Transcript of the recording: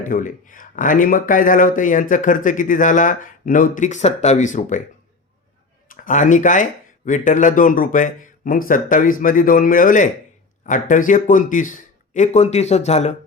ठेवले. आणि मग काय झालं होतं? यांचा खर्च किती झाला? 9 त्रिक 27 रुपये आणि काय, वेटरला 2 रुपये. मग 27मध्ये 2 मिळवले, 28, 29, 29च झालं.